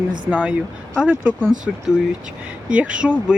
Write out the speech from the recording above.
Не знаю, але проконсультують. Якщо ви